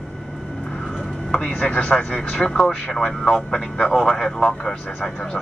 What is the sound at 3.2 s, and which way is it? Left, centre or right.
Speech, centre.